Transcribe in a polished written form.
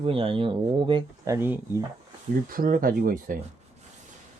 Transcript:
아니면 500짜리 1풀을 가지고 있어요.